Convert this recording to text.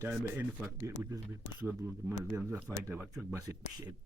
Yani en ufak bir ucuz bir pusula bulundurmanızda fayda var. Çok basit bir şey.